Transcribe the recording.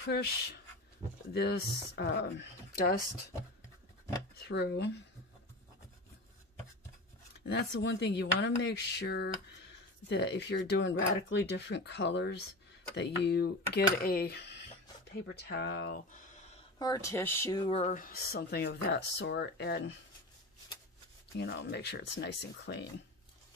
Push this dust through. And that's the one thing you want to make sure that if you're doing radically different colors, that you get a paper towel or tissue or something of that sort, and, you know, make sure it's nice and clean.